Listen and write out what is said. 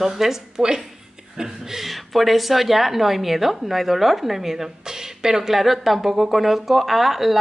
Entonces, pues, por eso ya no hay miedo, no hay dolor, no hay miedo. Pero claro, tampoco conozco a la